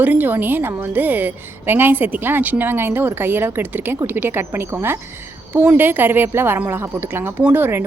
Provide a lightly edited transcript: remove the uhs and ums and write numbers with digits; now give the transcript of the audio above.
பொரிஞ்சோடனே நம்ம வந்து வெங்காயம் சேர்த்திக்கலாம். நான் சின்ன வெங்காயம் தான் ஒரு கையளவுக்கு எடுத்திருக்கேன். குட்டி குட்டியாக கட் பண்ணிக்கோங்க. பூண்டு, கருவேப்பிலை, வரமிளகா போட்டுக்கலாங்க. பூண்டு ஒரு 2